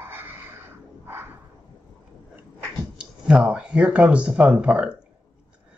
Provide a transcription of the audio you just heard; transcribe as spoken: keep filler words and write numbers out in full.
Now, here comes the fun part.